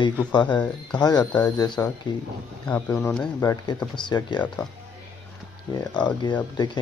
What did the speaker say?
गुफा है, कहा जाता है जैसा कि यहाँ पे उन्होंने बैठ के तपस्या किया था। ये आगे आप देखें।